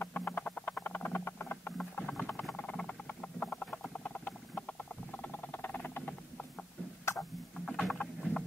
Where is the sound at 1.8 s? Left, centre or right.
Centre.